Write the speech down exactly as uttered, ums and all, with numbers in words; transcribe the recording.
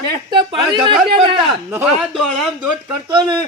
તો પાડી નાખ્યા. જબર પડતા. આ દોડામ દોટ કરતો ને.